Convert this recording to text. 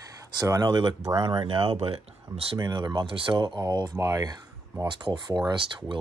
So I know they look brown right now, but I'm assuming another month or so, all of my Mosspole forest will